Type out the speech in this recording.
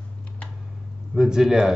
Выделяю.